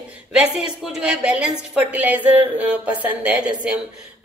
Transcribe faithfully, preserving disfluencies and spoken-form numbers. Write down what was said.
वैसे इसको जो है बैलेंस्ड फर्टिलाइजर पसंद है, जैसे हम।